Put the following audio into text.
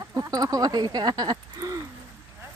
Oh my God.